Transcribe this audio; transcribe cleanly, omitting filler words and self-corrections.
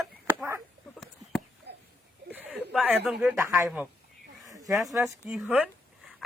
বা এতন করে ডাহায় মোক। শেষমেশ কি হইল?